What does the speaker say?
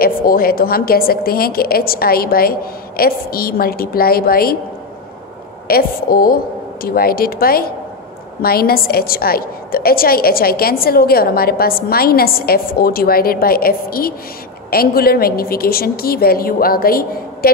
FO है, तो हम कह सकते हैं कि HI by FE multiply by FO divided by minus HI। तो HI HI cancel हो गया और हमारे पास minus FO divided by FE angular magnification की वैल्यू आ गई।